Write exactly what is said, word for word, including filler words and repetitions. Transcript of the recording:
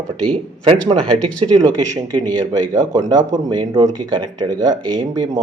Property. Friends, మన hitech city లొకేషన్కి near బైగా, Kondapur main రోడ్కి కనెక్టెడ్గా ఏఎంబి.